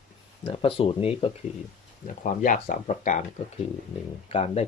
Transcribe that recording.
นะพระสูตรนี้ก็คือนะความยาก3ประการก็คือ 1. การได้